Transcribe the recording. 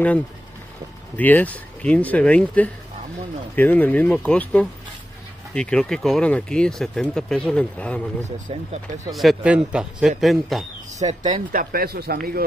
Tengan 10, 15, 20. Vámonos. Tienen el mismo costo. Y creo que cobran aquí 70 pesos la entrada, Manuel. 60 pesos la 70, 70. 70 pesos, amigos.